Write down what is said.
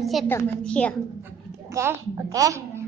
Situ, here. Oke.